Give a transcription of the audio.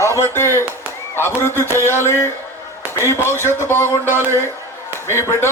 కాబట్టి అభివృద్ధి చేయాలి, మీ భవిష్యత్తు బాగుండాలి, మీ బిడ్డ.